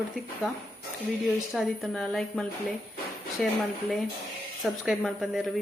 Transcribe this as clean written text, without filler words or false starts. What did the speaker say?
ತಿಕ್ಕ. Video ಇಷ್ಟ ಆದಿತ್ತಂಡ like ಮಲ್ಪಲೆ, share ಮಲ್ಪಲೆ, subscribe ಮಲ್ಪಂದೇರ.